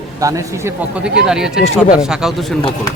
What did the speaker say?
ধানের শীষের পক্ষ থেকে দাঁড়িয়েছেন সরদার সাখাওয়াত হোসেন বকুল।